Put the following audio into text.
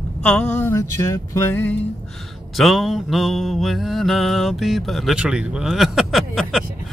On a jet plane, don't know when I'll be back. Literally.